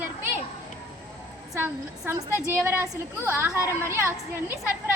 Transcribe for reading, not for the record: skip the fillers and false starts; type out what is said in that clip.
జరిపి సమస్త జీవరాశులకు ఆహారం మరియు ఆక్సిజన్ని సరఫరా.